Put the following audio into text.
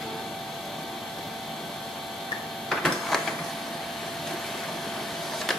(no speech)